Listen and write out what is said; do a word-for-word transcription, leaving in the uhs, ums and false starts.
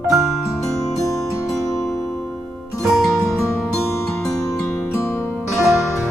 (no speech)